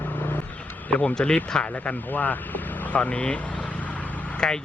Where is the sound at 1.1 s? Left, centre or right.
Centre.